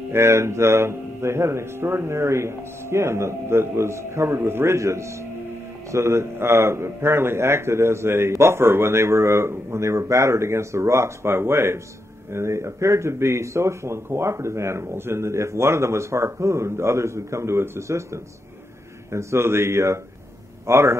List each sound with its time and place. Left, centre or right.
0.1 s a man's voice: right